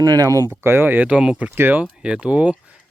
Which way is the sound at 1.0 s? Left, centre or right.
Centre.